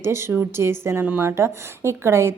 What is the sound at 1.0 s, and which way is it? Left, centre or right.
Speech, right.